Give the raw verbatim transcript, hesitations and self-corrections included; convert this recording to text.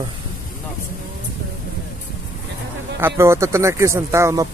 Ah, pero vos te tenés que ir sentado, no.